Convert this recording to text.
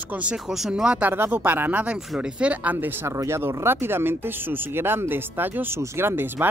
Consejos no ha tardado para nada en florecer, han desarrollado rápidamente sus grandes tallos, sus grandes varas.